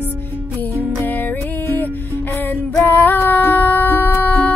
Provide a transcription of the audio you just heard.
Be merry and bright.